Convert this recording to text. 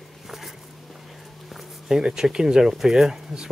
I think the chickens are up here. That's